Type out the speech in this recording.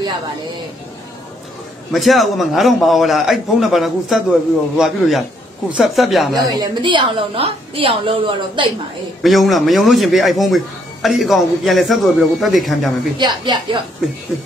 ရပါလေ။ မချက်ဘူးမ9000ပါဟောလား။အဲ့ဖုန်းနံပါတ်ကခုဆက်သွယ်ပြီးတော့ဟိုပြလို့ရတယ်ခုဆက်ဆက်ပြမလား။ ပြောရင်လည်းမသိအောင်လုပ်နော်သိအောင်လုပ်လို့တော့တိတ်မှာအေး။ မယုံလား။မယုံလို့ချင်းပေးအဲ့ဖုန်းပေး။အဲ့ဒီအကောင်ကိုပြန်လဲဆက်သွယ်ပြီးတော့ကိုတက်တဲ့ခံပြမယ်ပေး။ ပြပြရော့။ ပေး။